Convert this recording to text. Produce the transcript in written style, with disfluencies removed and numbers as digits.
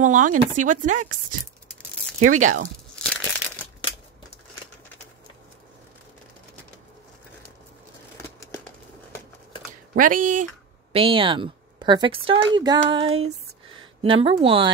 Along and see what's next. Here we go. Ready? Bam. Perfect star, you guys. Number 1.